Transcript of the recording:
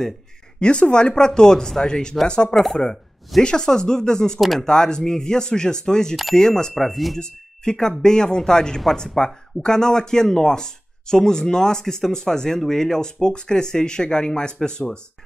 Isso vale para todos, tá, gente? Não é só para Fran. Deixa suas dúvidas nos comentários, me envia sugestões de temas para vídeos, fica bem à vontade de participar. O canal aqui é nosso. Somos nós que estamos fazendo ele aos poucos crescer e chegar em mais pessoas.